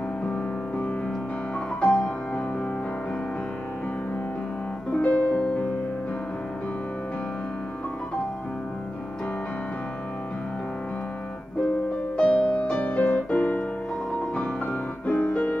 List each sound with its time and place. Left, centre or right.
1.8 s music: centre
5.0 s music: left
12.2 s music: left